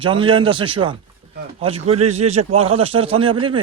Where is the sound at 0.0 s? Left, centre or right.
Centre.